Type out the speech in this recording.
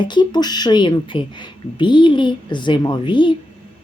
Такі пушинки, білі, зимові.